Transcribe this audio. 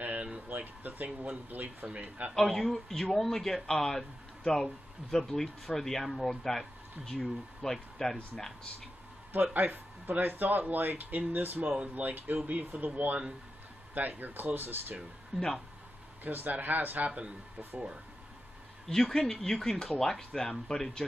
And, like, the thing wouldn't bleep for me at all. You only get the bleep for the emerald that you, like, that is next. But I thought, like, in this mode, like, it would be for the one that you're closest to. No. Because that has happened before. You can collect them, but it just